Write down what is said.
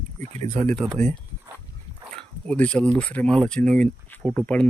विक्री झालीत आता हे. उद्याच्याला दुसऱ्या मालाचे नवीन फोटो पाडणार.